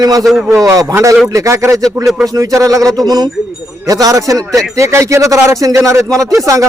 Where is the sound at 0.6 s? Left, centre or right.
Right.